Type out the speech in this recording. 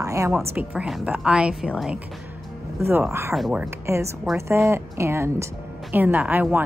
I won't speak for him, but I feel like the hard work is worth it, and that I want